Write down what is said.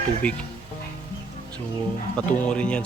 Tubig. So patungo rin yan.